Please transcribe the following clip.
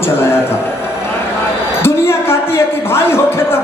चलाया था। दुनिया कहती है कि भाई होखे तो।